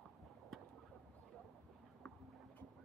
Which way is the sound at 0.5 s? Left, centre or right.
Centre.